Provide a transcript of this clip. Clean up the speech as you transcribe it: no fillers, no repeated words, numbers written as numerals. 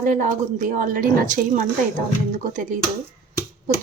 లాగుంది. ఆల్రెడీ నా చెయ్యి మంట అవుతుంది, ఎందుకో తెలీదు.